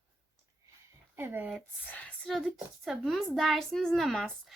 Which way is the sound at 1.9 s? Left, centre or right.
Centre.